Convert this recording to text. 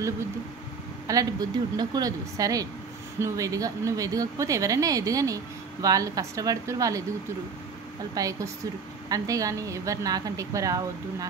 బుద్ధి. అలాంటి బుద్ధి ఉండకూడదు. సరే, నువ్వు ఎదగకపోతే ఎవరైనా ఎదగని, వాళ్ళు కష్టపడుతురు, వాళ్ళు ఎదుగుతురు, వాళ్ళు పైకి వస్తురు. అంతేగాని ఎవరు నాకంటే ఎక్కువ రావద్దు. నా.